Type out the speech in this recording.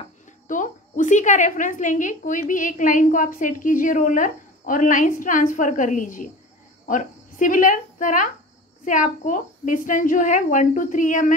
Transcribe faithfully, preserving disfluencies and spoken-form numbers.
तो उसी का रेफरेंस लेंगे। कोई भी एक लाइन को आप सेट कीजिए रोलर और लाइंस ट्रांसफ़र कर लीजिए और सिमिलर तरह से आपको डिस्टेंस जो है one two three M.